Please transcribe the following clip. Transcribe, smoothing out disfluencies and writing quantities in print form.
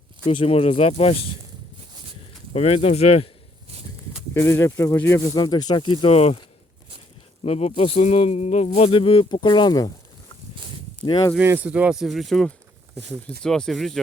Tu się może zapaść. Pamiętam, że kiedyś jak przechodziłem przez tamte krzaki, to no po prostu no wody były po kolana. Nieraz zmienię sytuację w życiu, sytuację w życiu.